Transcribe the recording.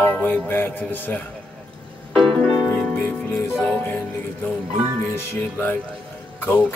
All the way back to the south. Free Big Flizzo and niggas don't do this shit like cocaine.